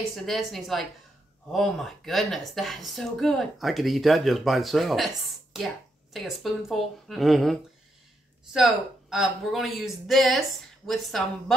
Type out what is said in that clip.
Taste of this, and he's like, oh my goodness, that is so good. I could eat that just by itself. Yes. Yeah. Take a spoonful. Mm-hmm. So we're going to use this with some